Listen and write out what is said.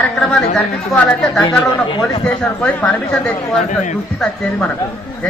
కార్యక్రమాన్ని జరిపించుకోవాలంటే దగ్గరలో ఉన్న పోలీస్ స్టేషన్ పోయి పర్మిషన్ తెచ్చుకోవాల్సిన దుస్థితి వచ్చేది మనకు.